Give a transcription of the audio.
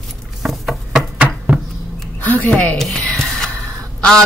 Okay.